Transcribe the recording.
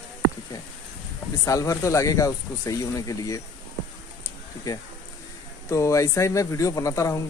ठीक है। अभी साल भर तो लगेगा उसको सही होने के लिए, ठीक है। तो ऐसा ही मैं वीडियो बनाता रहूँगा।